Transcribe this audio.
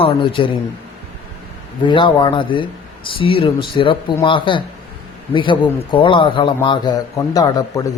ராமானுஜரின் விழாவானது சீரும் சிறப்புமாக மிகவும் கோலாகலமாக கொண்டாடப்படுகிறது.